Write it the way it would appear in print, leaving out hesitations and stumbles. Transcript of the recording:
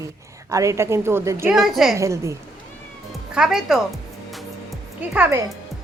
আর এটা কিন্তু ওদের জন্য খুব হেলদি। খাবে তো? কি খাবে?